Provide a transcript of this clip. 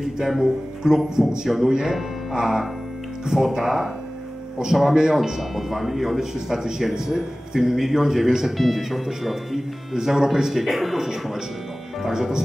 Dzięki temu klub funkcjonuje, a kwota oszałamiająca, bo 2 miliony 300 tysięcy, w tym 1 950 000 to środki z Europejskiego Funduszu Społecznego. Także to